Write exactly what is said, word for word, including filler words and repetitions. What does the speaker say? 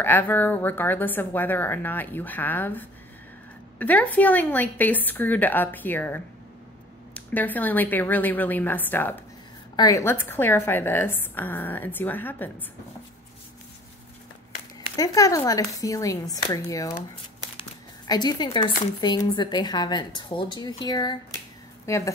Forever, regardless of whether or not you have. They're feeling like they screwed up here. They're feeling like they really, really messed up. All right, let's clarify this uh, and see what happens. They've got a lot of feelings for you. I do think there's some things that they haven't told you here. We have the